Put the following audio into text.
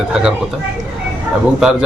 থাকার কথা এবং তার।